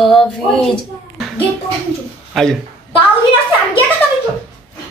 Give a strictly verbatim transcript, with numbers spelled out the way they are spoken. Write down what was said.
Hafiz. Get. Ayo. Tahu ni nasi, dia tak.